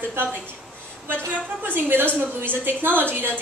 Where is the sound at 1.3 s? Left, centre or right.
Right.